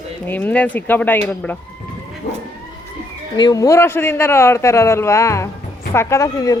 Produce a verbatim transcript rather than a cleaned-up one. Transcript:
ನಿಮ್ದೇನು ಸಿಕ್ಕಾಪಟ್ಟೆ ಆಗಿರೋದು ಬಿಡು. ನೀವು ಮೂರು ವರ್ಷದಿಂದ ಆಡ್ತಾ ಇರೋರಲ್ವಾ, ಸಖತ್ತಾಗಿ ತಿಂದಿರ್ತೀರ.